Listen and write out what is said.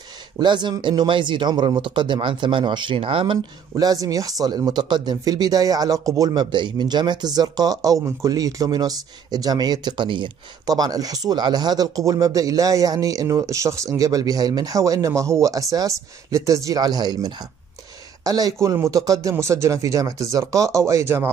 ولازم أنه ما يزيد عمر المتقدم عن 28 عاما، ولازم يحصل المتقدم في البداية على قبول مبدئي من جامعة الزرقاء أو من كلية لومينوس الجامعية التقنية. طبعا الحصول على هذا القبول المبدئي لا يعني أنه الشخص انقبل بهاي المنحة، وإنما هو أساس للتسجيل على هاي المنحة. ألا يكون المتقدم مسجلا في جامعة الزرقاء أو أي جامعة.